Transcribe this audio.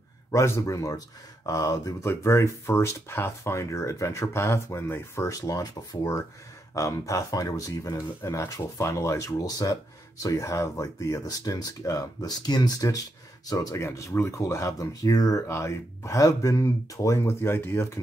Rise of the Runelords. The very first Pathfinder adventure path when they first launched, before Pathfinder was even an actual finalized rule set. So you have like the skin stitched. So it's, again, just really cool to have them here. I have been toying with the idea of